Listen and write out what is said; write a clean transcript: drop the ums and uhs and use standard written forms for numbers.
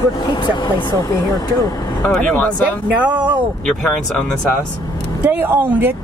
Good pizza place over here too. Oh, do you want some? No. Your parents own this house? They owned it.